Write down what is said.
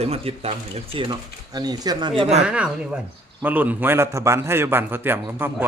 มาติดตามให้ FC เนาะอันนี้เสี้ยนหน้าดีมาก ไปหาหน้านี่วัน มาลุ้นหวยรัฐบาลไทยอยู่บ้านพ่อเตรียมกับพ่อ